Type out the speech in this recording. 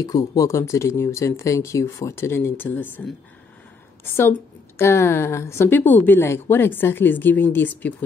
Welcome to the news and thank you for tuning in to listen. Some people will be like, what exactly is giving these people?